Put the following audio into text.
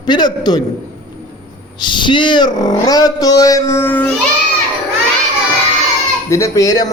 പിന്നെ തുൻ, ഷിറത്തുൻ. ഇതിന്റെ പേര്.